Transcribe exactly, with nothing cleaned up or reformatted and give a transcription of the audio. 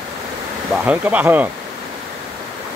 Barranca, barranco.